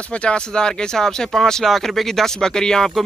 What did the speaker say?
50,000 के हिसाब से 5 लाख रुपए की 10 बकरियां आपको।